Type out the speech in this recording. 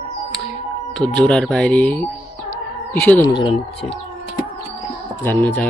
তো জোড়ার বাইরে কিসের জন্য জোড়া নিচ্ছে জানি না। যা।